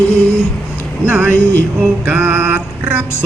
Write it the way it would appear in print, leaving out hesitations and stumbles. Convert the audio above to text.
ในโอกาสรับ